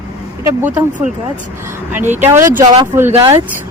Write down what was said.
এটা বোতাম ফুল গাছ, আর এটা হলো জবা ফুল গাছ।